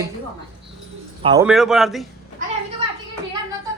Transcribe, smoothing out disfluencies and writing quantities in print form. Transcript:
આવો મેળો પર આરતી. અરે અમે તો આટલી મેળા નતો.